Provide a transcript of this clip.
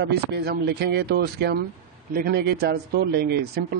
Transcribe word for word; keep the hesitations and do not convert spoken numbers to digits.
बीस पेज हम लिखेंगे तो उसके हम लिखने के चार्ज तो लेंगे। सिंपल।